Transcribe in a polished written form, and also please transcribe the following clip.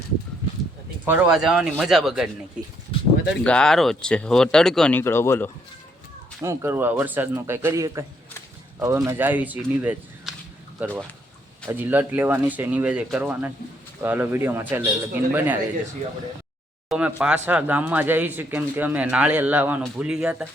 ફરવા જવાની મજા બગાડી નાખી. ગારો જ છે, હવે તડકો નીકળો. બોલો, શું કરવા? વરસાદનું કંઈ કરીએ કંઈ? હવે અમે જાવી છીએ નિવેદ કરવા. હજી લટ લેવાની છે, નિવેદ કરવાના છે. તો હાલો, વિડીયોમાં છેલ્લે લગીન બન્યા રહેજો. અમે પાછા ગામમાં જઈએ છીએ, કેમ કે અમે નાળિયેર લાવવાનું ભૂલી ગયા હતા.